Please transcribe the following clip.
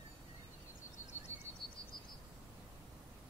(no speech)